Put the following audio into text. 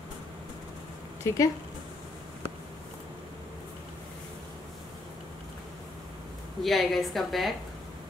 ठीक है। ये आएगा इसका बैक।